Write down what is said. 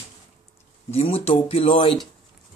Ndim uDopey Lloyd.